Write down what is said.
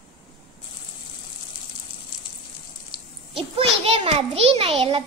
இப்போ இதே மாதிரி நான் எல்லா